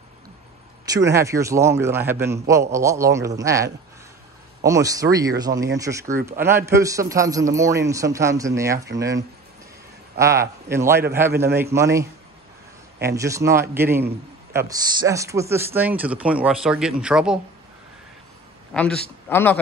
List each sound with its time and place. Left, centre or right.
0.9 s a man's voice: centre
18.7 s a man's voice: centre